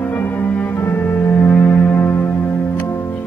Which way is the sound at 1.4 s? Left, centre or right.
Left.